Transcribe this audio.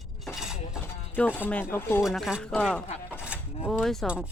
โจกกับแมงกะพรูนะคะ ก็ โอ้ยสอง